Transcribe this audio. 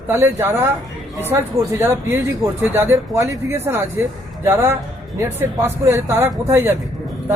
তাহলে যারা রিসার্চ করছে, যারা পিএইচডি করছে, যাদের কোয়ালিফিকেশান আছে, যারা net set pass করে আছে, তারা কোথায় যাবে?